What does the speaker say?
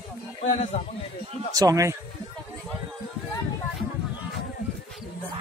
Chong ei.